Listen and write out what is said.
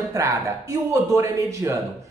Entrada e o odor é mediano.